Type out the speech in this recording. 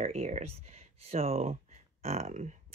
Ears. So,